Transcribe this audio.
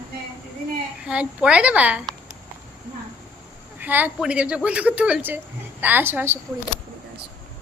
হ্যাঁ, পড়াই দেবা? হ্যাঁ, পড়িয়ে দেবে, চোখ বন্ধ করতে বলছে। তা আসো আসো, পড়িয়ে দাও, পড়িয়ে দাও, আসো।